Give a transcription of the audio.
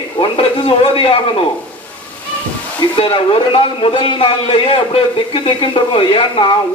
1.5 juice ஓதி ஆகணும். இந்த ஒரு நாள் முதல் நாள்லயே அப்படியே திக்கு திக்குன்னு இருக்கும். ஏன்னா